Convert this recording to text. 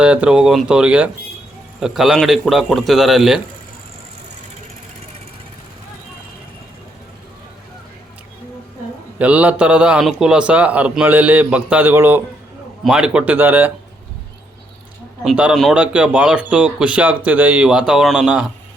ಯಾತ್ರೆ ಹೋಗುವಂಥವ್ರಿಗೆ ಕಲ್ಲಂಗಡಿ ಕೂಡ ಕೊಡ್ತಿದ್ದಾರೆ ಅಲ್ಲಿ. ಎಲ್ಲ ಥರದ ಅನುಕೂಲ ಸಹ ಹರಪನಹಳ್ಳಿಯಲ್ಲಿ ಭಕ್ತಾದಿಗಳು ಮಾಡಿಕೊಟ್ಟಿದ್ದಾರೆ. ಒಂಥರ ನೋಡೋಕ್ಕೆ ಭಾಳಷ್ಟು ಖುಷಿ ಆಗ್ತಿದೆ ಈ ವಾತಾವರಣನ.